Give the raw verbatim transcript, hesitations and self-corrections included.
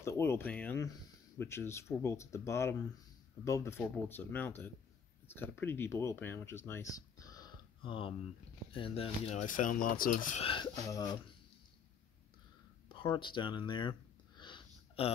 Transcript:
The oil pan, which is four bolts at the bottom, above the four bolts that mount it. It's got a pretty deep oil pan, which is nice. Um, and then, you know, I found lots of uh, parts down in there.